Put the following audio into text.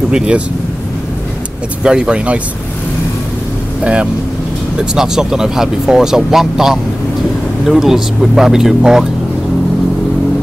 It really is. It's very, very nice. It's not something I've had before. So wonton noodles with barbecue pork.